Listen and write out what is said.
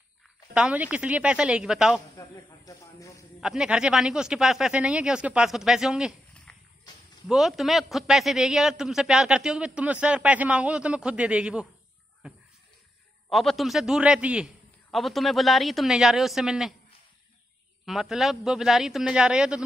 बताओ मुझे किस लिए पैसा लेगी, बताओ। अपने खर्चे पानी को। उसके पास पैसे नहीं है क्या? उसके पास खुद पैसे होंगे। वो तुम्हें खुद पैसे देगी, अगर तुमसे प्यार करती होगी, तुम उससे अगर पैसे मांगोगे तो तुम्हें खुद दे देगी वो। और वो तुमसे दूर रहती है और वो तुम्हें बुला रही है, तुम नहीं जा रहे हो उससे मिलने। मतलब वो बुला रही है, तुम नहीं जा रहे हो तो।